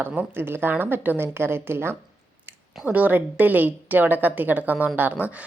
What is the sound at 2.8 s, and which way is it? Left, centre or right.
A woman's voice, centre.